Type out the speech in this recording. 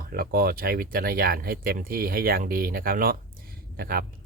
แล้วก็ใช้วิจารณญาณให้เต็มที่ให้อย่างดีนะครับเนาะ นะครับ